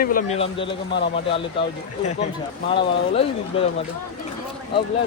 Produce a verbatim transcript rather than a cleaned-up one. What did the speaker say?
પેલા મેળામાં જાય એટલે કે મારા માટે આ લેતા આવજો, એવું કોમ છે. માળા વાળા લઈ લીધી બધા માટે. હવે.